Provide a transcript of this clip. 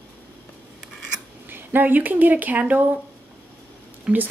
Now you can get a candle. I'm just